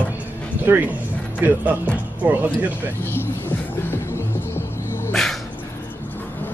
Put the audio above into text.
3, good, up, 4, hold your hips back.